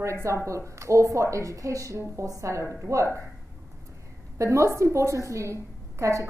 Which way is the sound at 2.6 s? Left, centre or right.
Right.